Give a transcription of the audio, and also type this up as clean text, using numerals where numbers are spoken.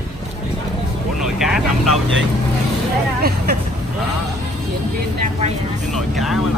Ủa nồi cá nằm đâu vậy? Đó. Diễn viên đang quay. Cái nồi cá với.